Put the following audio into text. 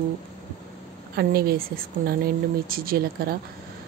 అన్నీ వేసేసుకున్నాను. ఎండుమిర్చి, జీలకర్ర.